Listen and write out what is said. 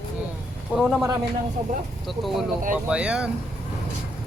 Puno na, marami nang sobra. Tutulo pa ba yan?